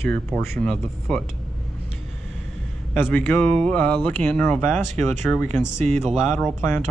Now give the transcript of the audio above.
Anterior portion of the foot. As we go looking at neurovasculature, we can see the lateral plantar